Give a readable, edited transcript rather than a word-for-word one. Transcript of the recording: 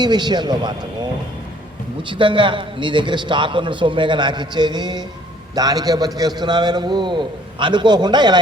ఈ విషయంలో మాత్రము ఉచితంగా నీ దగ్గర స్టాక్ ఉన్న సొమ్మేగా నాకు ఇచ్చేది, దానికే బతికేస్తున్నావే నువ్వు అనుకోకుండా ఎలా.